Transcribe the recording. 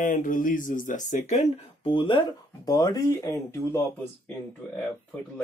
And releases the second polar body and develops into a fertilized.